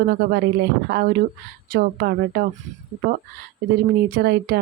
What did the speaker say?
എന്നൊക്കെ പറയില്ലേ, ആ ഒരു ചോപ്പാണ് കേട്ടോ. അപ്പോൾ ഇതൊരു മിനിയേച്ചറായിട്ടാണ്.